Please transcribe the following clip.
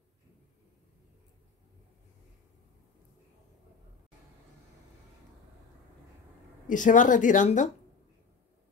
Y se va retirando.